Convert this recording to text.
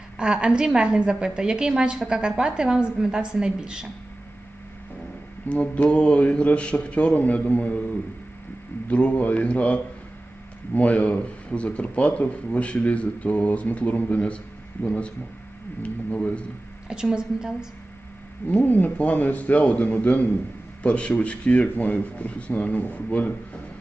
Андрій Меглін запитує, який матч ФК Карпати вам запам'ятався найбільше? Ну, до ігри з Шахтером, я думаю, друга ігра моя за Карпати в вищій лізі, то з Металургом Донецьком на виїзді. А чому запам'яталось? Ну, непогано я стояв 1-1, перші очки, як маю в професіональному футболі.